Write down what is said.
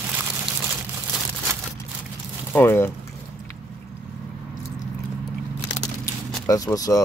Oh yeah. That's what's up.